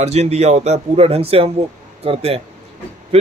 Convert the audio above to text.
Margin दिया होता है, पूरा ढंग से हम वो करते हैं। फिर।